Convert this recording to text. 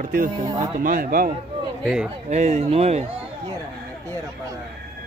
Partidos con esto más, babo. Sí. 19. Metiera para.